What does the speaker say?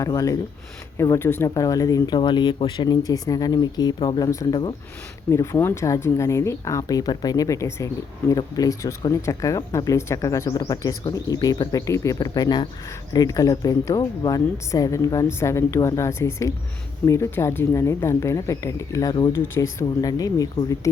పర్వాలేదు, ఎవరు చూసినా పర్వాలేదు, ఇంట్లో వాళ్ళు ఏ క్వశ్చనింగ్ చేసినా కానీ మీకు ఏ ప్రాబ్లమ్స్ ఉండవు. మీరు ఫోన్ ఛార్జింగ్ అనేది ఆ పేపర్ పైనే పెట్టేసేయండి. మీరు ఒక ప్లేస్ చూసుకొని చక్కగా ఆ ప్లేస్ చక్కగా శుభ్రపరిచేసుకొని ఈ పేపర్ పెట్టి ఈ పేపర్ పైన రెడ్ కలర్ పెన్తో 17172 అని రాసేసి మీరు ఛార్జింగ్ అనేది దానిపైన పెట్టండి. ఇలా రోజు చేస్తూ ఉండండి. మీకు విత్